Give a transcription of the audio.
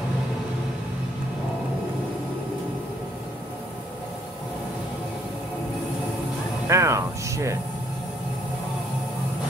Ow, shit.